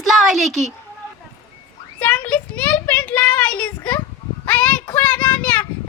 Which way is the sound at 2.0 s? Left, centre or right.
Centre.